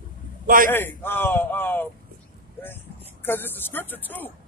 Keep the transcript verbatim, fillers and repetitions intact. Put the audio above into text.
Like, hey, uh, uh, because it's a scripture too.